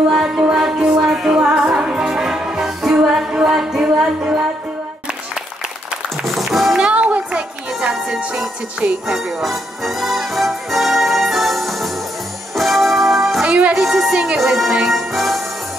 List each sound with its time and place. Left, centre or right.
0.1 s music: centre
6.0 s music: centre
6.8 s music: centre
7.9 s music: centre
13.4 s music: centre
13.7 s music: centre